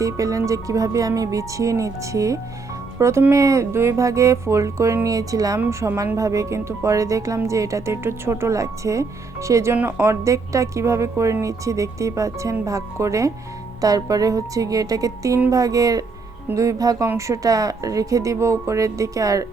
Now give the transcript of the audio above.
পেলেন যে কিভাবে আমি বিছিয়ে নিচ্ছি। প্রথমে দুই ভাগে ফোল্ড করে নিয়েছিলাম সমানভাবে, কিন্তু পরে দেখলাম যে এটাতে একটু ছোট লাগছে, সেজন্য অর্ধেকটা কিভাবে করে নিচ্ছি দেখতেই পাচ্ছেন ভাগ করে। তারপরে হচ্ছে গিয়ে এটাকে তিন ভাগের দুই ভাগ অংশটা রেখে দিব উপরের দিকে, আর